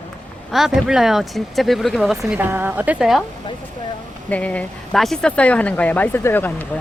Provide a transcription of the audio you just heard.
아, 배불러요. 진짜 배부르게 먹었습니다. 어땠어요? 맛있었어요. 네, 맛있었어요 하는 거예요. 맛있었어요가 아니고요.